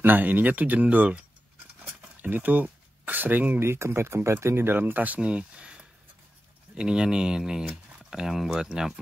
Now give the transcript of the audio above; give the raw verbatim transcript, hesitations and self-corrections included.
Nah, ininya tuh jendol. Ini tuh sering dikempet-kempetin di dalam tas nih. Ininya nih, nih yang buat nyam.